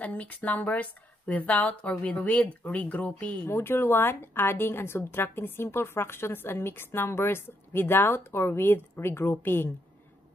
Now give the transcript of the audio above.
And mixed numbers without or with regrouping. Module 1, adding and subtracting simple fractions and mixed numbers without or with regrouping.